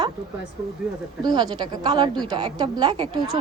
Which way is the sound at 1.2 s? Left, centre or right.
Centre.